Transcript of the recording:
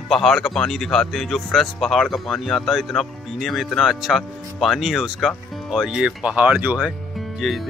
पहाड़ का पानी दिखाते हैं, जो फ्रेश पहाड़ का पानी आता है, इतना पीने में इतना अच्छा पानी है उसका। और ये पहाड़ जो है ये।